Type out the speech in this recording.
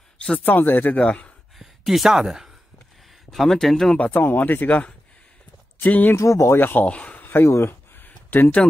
是葬在这个地下的。他们真正把藏王这些个金银珠宝也好，还有真正。